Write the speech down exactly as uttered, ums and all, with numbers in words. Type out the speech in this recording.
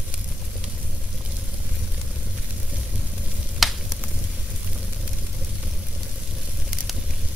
(no speech)